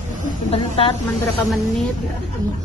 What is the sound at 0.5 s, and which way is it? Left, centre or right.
Speech, centre.